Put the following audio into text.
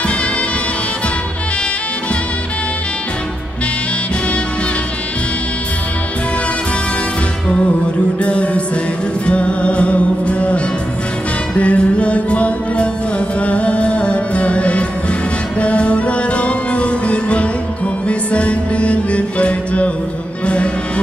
โอ้ดูดาวดูแสงนั้นพราวพราว เด่นลอยคว้างกลางฟ้า ไกล ดาวรายล้อมดวงเดือนไว้คงไม่แสงเดือนเลือนไปเจ้าทำไม